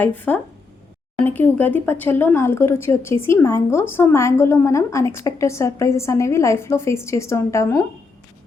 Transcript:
Life. మనకి ఉగాది పచ్చళ్ళలో నాలుగో రుచి వచ్చేసి మ్యాంగో. సో మ్యాంగోలో మనం అన్ఎక్స్పెక్టెడ్ సర్ప్రైజెస్ అనేవి లైఫ్లో ఫేస్ చేస్తూ ఉంటాము.